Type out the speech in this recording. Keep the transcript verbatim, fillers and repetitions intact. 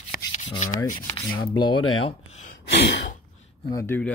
All right, and I blow it out. And I do that.